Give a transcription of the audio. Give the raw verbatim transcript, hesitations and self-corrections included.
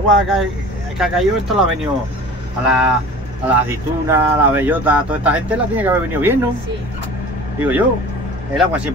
Agua que, que ha caído, esto la ha venido a la, a la aceituna, a la bellota, a toda esta gente la tiene que haber venido bien, ¿no? Sí. Digo yo, el agua siempre.